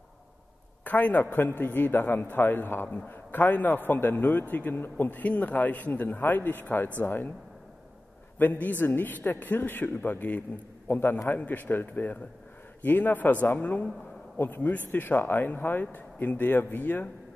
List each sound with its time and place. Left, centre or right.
0.8 s a man's voice: left
8.4 s a man's voice: left